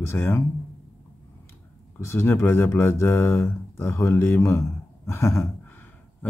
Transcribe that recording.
Sayang, khususnya pelajar-pelajar tahun 5.